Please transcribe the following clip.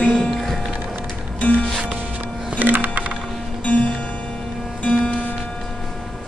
Week.